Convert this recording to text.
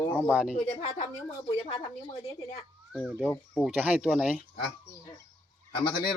เอาบาดนี้ ปู่จะพาทำนิ้วมือ ปู่จะพาทำนิ้วมือดิทีเนี้ย เออ เดี๋ยวปู่จะให้ตัวไหน อ่ะ หันมาทางนี้